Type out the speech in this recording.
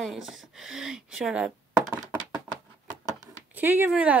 Shut up. Can you give me that?